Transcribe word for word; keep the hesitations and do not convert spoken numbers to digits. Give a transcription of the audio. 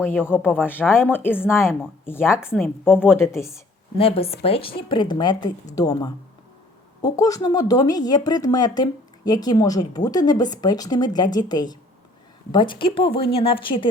Ми його поважаємо і знаємо, як з ним поводитись. Небезпечні предмети вдома. У кожному домі є предмети, які можуть бути небезпечними для дітей. Батьки повинні навчити.